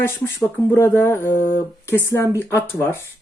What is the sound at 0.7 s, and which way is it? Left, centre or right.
Speech, left.